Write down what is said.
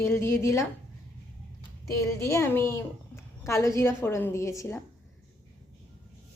তেল দিয়ে দিলাম। তেল দিয়ে আমি কালো জিরা ফোড়ন দিয়েছিলাম।